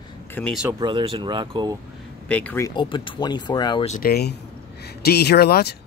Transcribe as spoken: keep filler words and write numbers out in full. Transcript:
Commisso Brothers and Rocco Bakery, open twenty-four hours a day. Do you hear a lot?